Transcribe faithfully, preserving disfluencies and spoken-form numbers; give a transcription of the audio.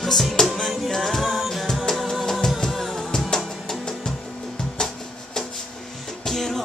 Sin el mañana. Quiero.